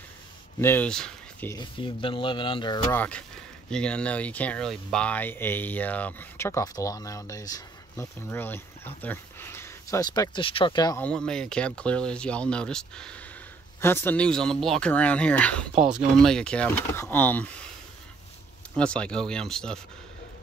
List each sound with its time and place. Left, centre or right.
0.6 s speech: centre
18.8 s speech: centre